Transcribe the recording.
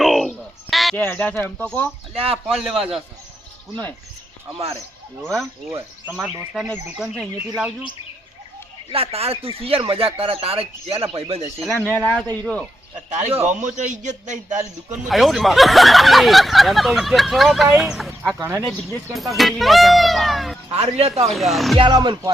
કે હેડા છે એમ તો કહો. એટલે આ ફોન લેવા જશે. કુને? અમારે. એવું એમ? ઓય. તમારા દોસ્તારને એક દુકાન છે, અહીંયાથી લાવજો. એટલે તારે તું શું યાર મજાક કરે? તારે ક્યાંના ભાઈબંધ હશે? એટલે મેં લાવ્યો તો હીરો. તારી ગામમાં તો ઇજ્જત નહીં, તારી દુકાનમાં. એમ તો ઇજ્જત છે હો ભાઈ. આ ઘણાને બિઝનેસ કરતા ફેરવી નાખ્યા એમને પાછા. હારું લે તો લઈ આલો મને ફોન.